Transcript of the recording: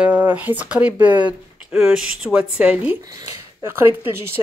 حيت قريب الشتوى تسالي، قريب الثلج.